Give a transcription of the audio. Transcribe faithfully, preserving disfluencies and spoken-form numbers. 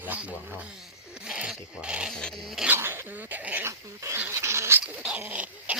ลักบ่วงเฮา ที่ขวางเฮาใส่พี่น้อง